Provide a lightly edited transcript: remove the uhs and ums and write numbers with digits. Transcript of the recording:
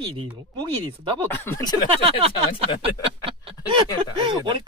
ギーでいいの？ボギーでいいです。ダボ。間違えた、間違えた、間違えた。俺。